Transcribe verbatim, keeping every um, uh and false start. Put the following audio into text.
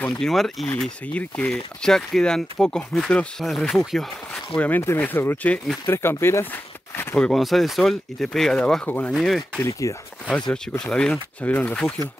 Continuar y seguir, que ya quedan pocos metros para el refugio. Obviamente me desabroché mis tres camperas, porque cuando sale el sol y te pega de abajo con la nieve, te liquida. A ver si los chicos ya la vieron, ya vieron el refugio.